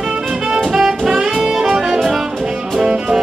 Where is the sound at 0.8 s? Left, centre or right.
Centre.